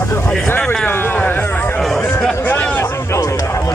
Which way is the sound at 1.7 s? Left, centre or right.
Centre.